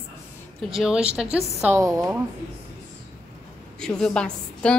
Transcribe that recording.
O dia hoje tá de sol, ó. Choveu bastante.